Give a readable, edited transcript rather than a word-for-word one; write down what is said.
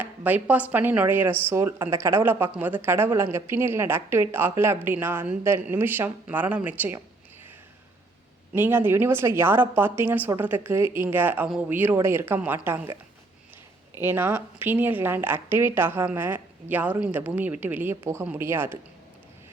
Bypass பண்ணி நுழையிற soul அந்த கடவுளை பார்க்கும்போது கடவுள் அங்கே pineal gland activate ஆகலை அப்படின்னா அந்த நிமிஷம் மரணம் நிச்சயம். நீங்கள் அந்த யூனிவர்ஸில் யாரை பார்த்தீங்கன்னு சொல்கிறதுக்கு இங்கே அவங்க உயிரோடு இருக்க மாட்டாங்க. ஏன்னா pineal gland activate ஆகாமல் யாரும் இந்த பூமியை விட்டு வெளியே போக முடியாது.